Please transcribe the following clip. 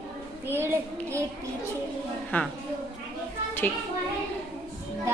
पेड़ के पीछे है। हाँ, ठीक।